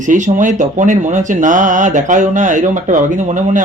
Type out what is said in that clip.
সেই সময় তপনের মনে হচ্ছে না দেখায়ও না, এরকম একটা ব্যাপার, কিন্তু মনে মনে।